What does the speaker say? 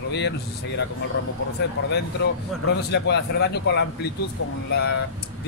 Día, no sé si seguirá con el rombo por dentro, bueno, por dónde se le puede hacer daño con la amplitud, con la